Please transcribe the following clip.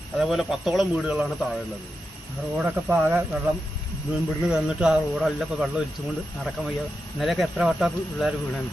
അതേപോലെ 10ഓളം വീടുകളാണ് താഴെയുള്ളത്. റോഡൊക്കെ ഇപ്പോൾ ആകെ വെള്ളം ഇവിടുന്ന് വന്നിട്ട് ആ റോഡെല്ലാം ഇപ്പോൾ വെള്ളം ഒലിച്ചുകൊണ്ട് നടക്കാൻ വയ്യ. ഇന്നലെയൊക്കെ എത്ര വട്ടം പിള്ളേർ വീണു.